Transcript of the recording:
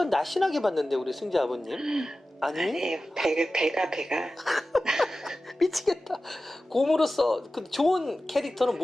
날씬하게 봤는데 우리 승재 아버님. 아니? 아니에요. 배가. 미치겠다. 곰으로서 그 좋은 캐릭터는.